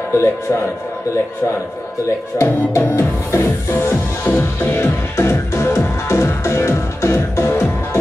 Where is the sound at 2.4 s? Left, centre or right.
Left.